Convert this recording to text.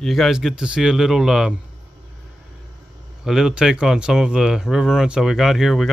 You guys get to see a little take on some of the river runts that we got here. We